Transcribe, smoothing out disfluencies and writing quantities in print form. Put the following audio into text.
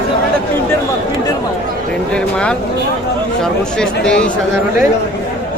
প্রিন্টের মাল, প্রিন্টের মাল। প্রিন্টের মাল সর্বশেষ 23,000 হলে।